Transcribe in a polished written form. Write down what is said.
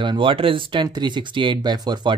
Water resistant 368 by 440.